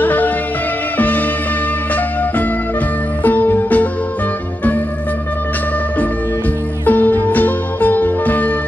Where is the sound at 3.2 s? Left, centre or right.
Left.